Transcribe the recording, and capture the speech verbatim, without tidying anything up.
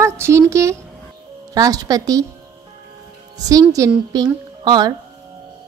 चीन के राष्ट्रपति शी जिनपिंग और।